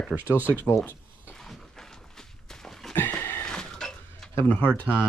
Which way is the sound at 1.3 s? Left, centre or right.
Centre.